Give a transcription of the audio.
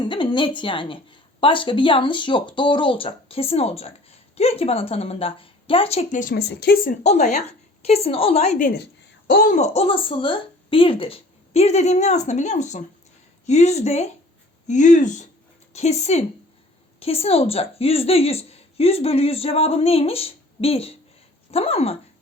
Değil mi? Net yani. Başka bir yanlış yok. Doğru olacak. Kesin olacak. Diyor ki bana tanımında gerçekleşmesi kesin olaya kesin olay denir. Olma olasılığı 1'dir. 1 dediğim ne aslında biliyor musun? %100 kesin. Kesin olacak. %100. 100 bölü 100 cevabım neymiş? 1. Tamam mı?